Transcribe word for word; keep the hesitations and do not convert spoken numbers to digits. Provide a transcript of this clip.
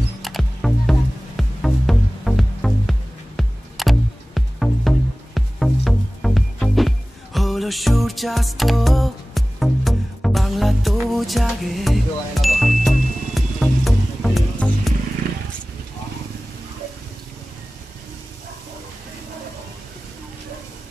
হলো সূর্যাস্ত, বাংলা তবু জাগে।